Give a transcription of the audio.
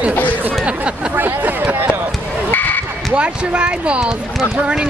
Right there. Watch your eyeballs for burning.